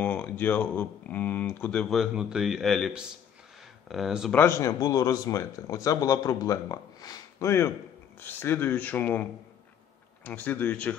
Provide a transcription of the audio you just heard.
Куди вигнутий еліпс, зображення було розмите. Оце була проблема. Ну і в слідуючих